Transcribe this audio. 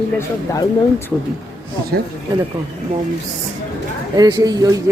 সব দারুণ দারুণ ছবি। দেখো মমস, সেই ওই যে।